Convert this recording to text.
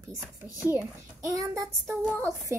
Piece over here. And that's the wall finished.